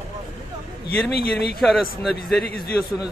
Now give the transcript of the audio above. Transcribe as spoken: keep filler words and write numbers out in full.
yirmi yirmi iki arasında bizleri izliyorsunuz.